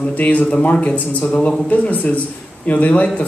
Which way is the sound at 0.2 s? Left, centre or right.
Left.